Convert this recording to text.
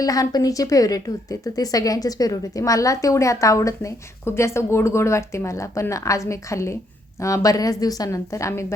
लहानपणीचे फेवरेट होते, तर ते सगळ्यांचेच फेवरेट होते. मला तेवढे आता आवडत नाही, खूप जास्त गोड गोड वाटते मला, पण आज मी खाल्ले बऱ्याच दिवसानंतर. अमित.